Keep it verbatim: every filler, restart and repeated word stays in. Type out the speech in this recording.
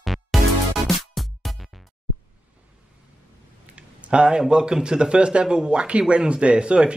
Hi and welcome to the first ever Wacky Wednesday. So if